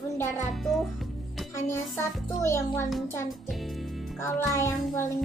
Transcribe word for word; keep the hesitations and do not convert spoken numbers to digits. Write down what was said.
Bunda Ratu, hanya satu yang paling cantik. Kaulah yang paling.